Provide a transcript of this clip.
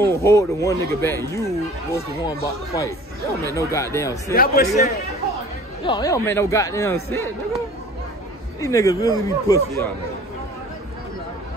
Hold the one nigga back and you was the one about to fight. That don't make no goddamn sense. That boy said. Yo, it don't make no goddamn sense, nigga. These niggas really be pussy out there.